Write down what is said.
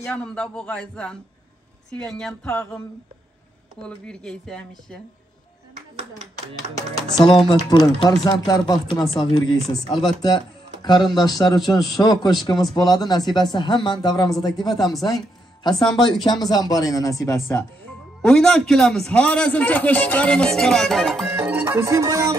Yanımda bo'g'aysan, suyangan tog'im bo'lib yurgaysan hamisha. Salomat bo'ling, farzandlar baxtini sog' yurgaysiz. Albatta, qarindoshlar uchun shu qo'shiqimiz bo'ladi. Nasibasi hammani davramizga taklif etamiz. Hasanboy ukamiz ham bor endi nasibasi. O'ynab kulamiz, Xorazmcha qo'shiqlarimiz bo'ladi. Husinboy ham.